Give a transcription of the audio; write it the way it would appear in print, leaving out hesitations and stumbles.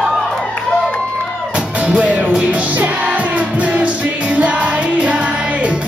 Where we shattered blue street light.